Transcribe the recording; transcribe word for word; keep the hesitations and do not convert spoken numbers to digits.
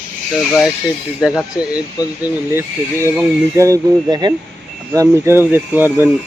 Right side দেখাচ্ছে। এরপর যদি আমি লেফটে দিই এবং মিটারে কিন্তু দেখেন, আপনারা মিটারেও দেখতে পারবেন।